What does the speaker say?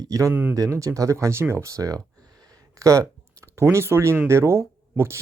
이런 데는 지금 다들 관심이 없어요. 그러니까 돈이 쏠리는 대로 뭐.